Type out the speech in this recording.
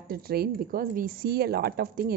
Train because we see a lot of thing.